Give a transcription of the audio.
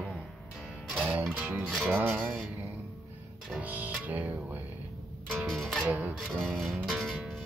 And she's buying a stairway to heaven.